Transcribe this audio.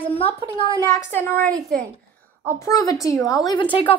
I'm not putting on an accent or anything. I'll prove it to you. I'll even take off.